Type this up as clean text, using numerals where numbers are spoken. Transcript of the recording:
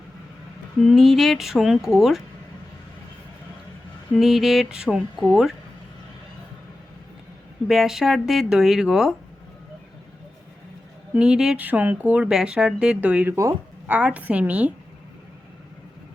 নিরেট শঙ্কুর ব্যাসার্ধের দৈর্ঘ্য, নিরেট শঙ্কুর ব্যাসার্ধের দৈর্ঘ্য 8 সেমি।